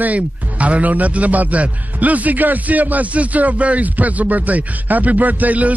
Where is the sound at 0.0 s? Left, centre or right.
Right.